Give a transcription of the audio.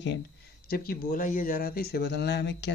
जबकि बोला ये जा रहा था इसे बदलना है हमें क्या।